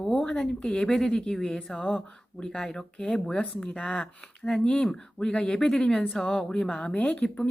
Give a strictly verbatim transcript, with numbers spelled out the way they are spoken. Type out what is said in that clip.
하나님께 예배드리기 위해서 우리가 이렇게 모였습니다. 하나님, 우리가 예배드리면서 우리 마음에 기쁨이